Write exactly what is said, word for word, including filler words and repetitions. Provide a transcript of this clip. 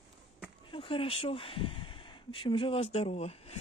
Ну, хорошо. В общем, жива-здорова.